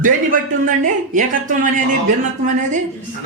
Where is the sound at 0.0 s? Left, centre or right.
Right.